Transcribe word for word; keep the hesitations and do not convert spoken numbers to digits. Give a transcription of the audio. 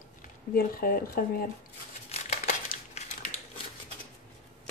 ديال الخميره.